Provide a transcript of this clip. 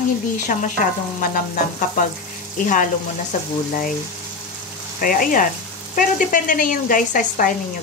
Hindi siya masyadong manamnam kapag ihalo mo na sa gulay. Kaya ayan. Pero depende na yan guys sa style ninyo.